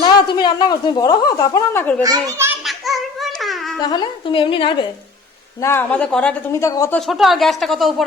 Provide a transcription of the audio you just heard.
না, তুমি রান্না করো, তুমি বড় হও তারপর রান্না করবে তুমি। তাহলে তুমি এমনি নাড়বে না। আমাদের কড়াটা, তুমি তো কত ছোট আর গ্যাসটা কত উপরে।